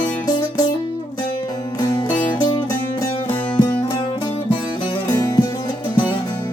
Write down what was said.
(no speech)